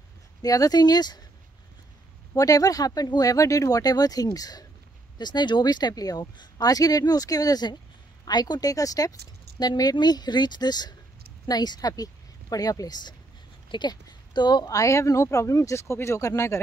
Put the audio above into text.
The other thing is, whatever happened, whoever did whatever things, जिसने जो भी step लिया हो, आज की डेट में उसकी वजह से I could take a step that made me reach this nice, happy, बढ़िया प्लेस। ठीक है, तो I have no problem, जिसको भी जो करना है करे।